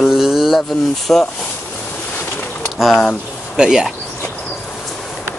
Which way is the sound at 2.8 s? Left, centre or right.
Centre.